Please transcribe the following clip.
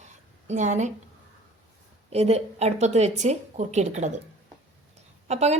ഞാൻ ഇത് അടുപ്പത്ത് വെച്ച് കുറുക്കിയെടുക്കണത്. അപ്പം അങ്ങനെ.